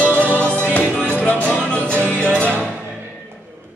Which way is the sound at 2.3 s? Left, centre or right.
Right.